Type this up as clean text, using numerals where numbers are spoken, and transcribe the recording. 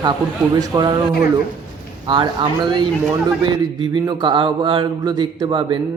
ঠাকুর প্রবেশ করানো হলো। আর আপনাদের এই মণ্ডপের বিভিন্ন কারবারগুলো দেখতে পাবেন।